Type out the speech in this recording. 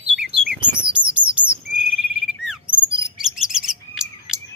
(no speech)